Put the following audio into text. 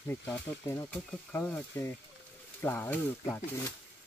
Nws cov rau tes no khawb khawb khawb no ces plam plam ces.